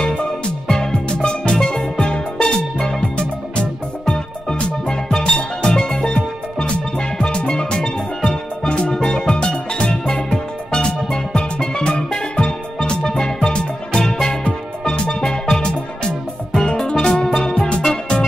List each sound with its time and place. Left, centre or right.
0.7 s music: left